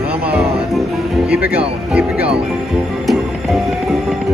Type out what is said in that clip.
Come on. Keep it going. Keep it going.